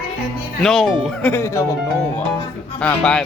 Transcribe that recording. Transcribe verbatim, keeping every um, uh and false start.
No เราบอก no อ่ะอ่าไป。